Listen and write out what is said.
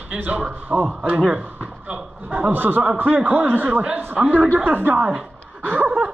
Game's over. Oh, I didn't hear it. Oh. I'm so sorry. I'm clearing corners and shit. Like, I'm gonna get this guy.